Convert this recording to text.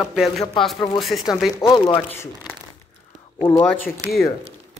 Pego, já passo para vocês também o lote. O lote aqui, ó.